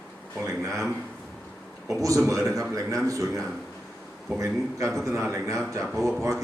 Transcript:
ของแหล่งน้ำ ผมพูดเสมอนะครับ แหล่งน้ำที่สวยงาม ผมเห็นการพัฒนาแหล่งน้ำจาก PowerPoint.